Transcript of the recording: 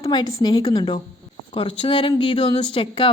ആത്മാർത്ഥമായിട്ട് സ്നേഹിക്കുന്നുണ്ടോ? കുറച്ചു നേരം ഗീതു ഒന്ന് സ്റ്റെക്ക്.